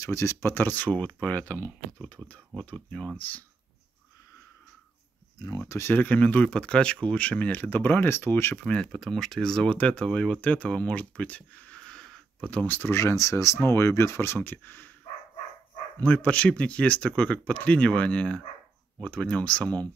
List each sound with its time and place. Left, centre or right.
0.0 s speech: left
5.7 s speech: left
5.9 s speech: left
8.9 s speech: centre; by 12.9 s left
12.9 s speech: left
16.0 s speech: centre